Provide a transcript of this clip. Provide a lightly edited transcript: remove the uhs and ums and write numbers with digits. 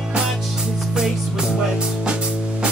Much his face was wet.